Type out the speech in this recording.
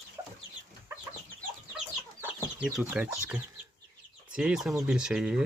І тут качечка. Цієї саме більше.